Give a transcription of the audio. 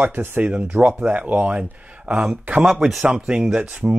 Like to see them drop that line, come up with something that's